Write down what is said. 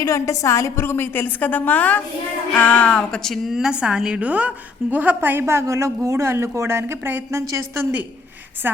అంటే సాలిపురుగు మీకు తెలుసు కదమ్మా. ఒక చిన్న సాలీడు గుహ పై భాగంలో గూడు అల్లుకోవడానికి ప్రయత్నం చేస్తుంది.